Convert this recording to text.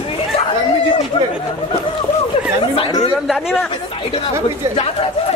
जानवी जी पीछे, Janvi ma'am. Janvi ma'am.